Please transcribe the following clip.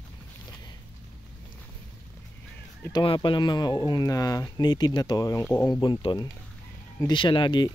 Ito nga pala mga uong na native na to, yung uong bunton. Hindi siya lagi